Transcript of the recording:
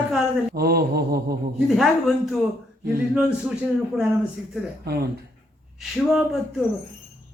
ಕಾಲದಲ್ಲಿ. ಓ ಹೋ ಹೋ ಹೋ ಹೋ. ಇದು ಹೇಗೆ ಬಂತು? ಇಲ್ಲಿ ಇನ್ನೊಂದು ಸೂಚನೆಯೂ ಕೂಡ ನಮಗೆ ಸಿಗ್ತದೆ. ಹ್ಞೂ ರೀ. ಶಿವ ಮತ್ತು